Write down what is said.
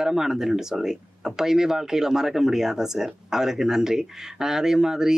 பரமானந்தன் என்று சொல்லி எப்பயுமே வாழ்க்கையில மறக்க முடியாத சார், அவருக்கு நன்றி. அதே மாதிரி.